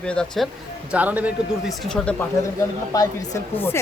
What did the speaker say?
পেয়ে যাচ্ছেন। যারা নেবেন একটু দ্রুত স্ক্রিনশট দিয়ে পাঠিয়ে দেবেন, কারণ এগুলো পাইকারি সেল খুব হচ্ছে।